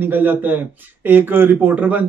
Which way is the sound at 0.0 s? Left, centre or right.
Right.